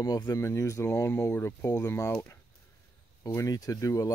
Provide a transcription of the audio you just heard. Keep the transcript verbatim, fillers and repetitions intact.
Some of them and use the lawnmower to pull them out. But we need to do a lot.